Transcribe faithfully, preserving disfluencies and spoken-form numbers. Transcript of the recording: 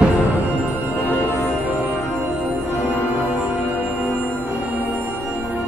(no speech)